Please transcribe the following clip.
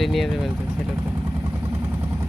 নিয়ে যাবেন তো সেটাতে।